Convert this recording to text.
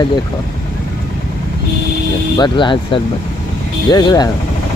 देखो बट रहा है शरबत, देख रहे हो।